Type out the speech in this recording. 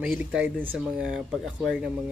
Mahilig tayo dun sa mga pag-acquire ng mga